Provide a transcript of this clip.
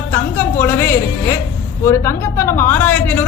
தங்கம் போலவே இருக்கு. ஒரு தங்கத்தை நம்ம 6500.